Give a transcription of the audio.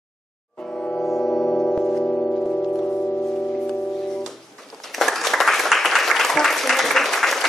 Takk fyri.